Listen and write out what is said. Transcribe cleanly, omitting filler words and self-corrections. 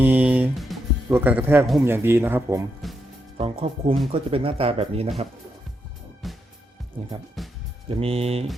มี ตัวกันกระแทกหุ้มอย่างดีนะครับผม กล่องครอบคลุมก็จะเป็นหน้าตาแบบนี้นะครับ นี่ครับ จะมี